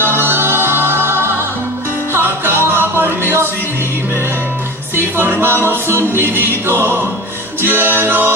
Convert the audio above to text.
Acaba por Dios y dime si formamos un nidito lleno.